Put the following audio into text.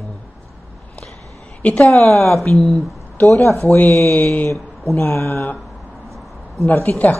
Esta pintora fue una artista.